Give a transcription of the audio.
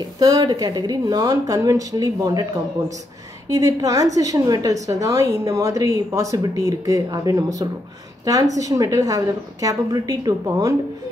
Third category, non conventionally bonded compounds. இது transition மெட்டல்ஸில் தான் இந்த மாதிரி பாசிபிலிட்டி இருக்குது அப்படின்னு நம்ம சொல்கிறோம். Transition metal have the capability to bond.